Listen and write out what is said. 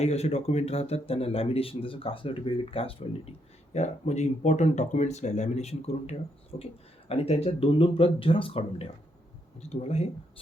काही असे डॉक्युमेंट राहतात, त्यांना लॅमिनेशन, जसं caste certificate, caste validity, या म्हणजे इम्पॉर्टंट डॉक्युमेंट्सला लॅमिनेशन करून ठेवा. ओके, आणि त्यांच्या दोन दोन प्रत झेरॉक्स काढून ठेवा, म्हणजे तुम्हाला हे.